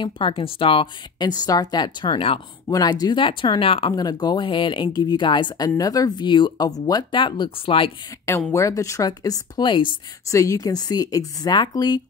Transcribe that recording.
Parking stall and start that turnout. When I do that turnout, I'm going to go ahead and give you guys another view of what that looks like and where the truck is placed so you can see exactly